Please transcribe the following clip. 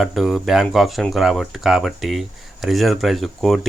Bank auction కాబట్టి reserve price కోటి.